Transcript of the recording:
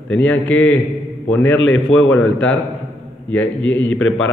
Tenían que ponerle fuego al altar y preparar.